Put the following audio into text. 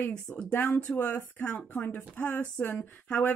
Sort of down-to-earth kind of person. However,